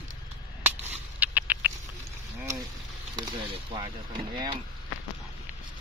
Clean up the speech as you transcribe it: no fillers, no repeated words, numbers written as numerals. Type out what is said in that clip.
Đấy, về để quà cho thằng em.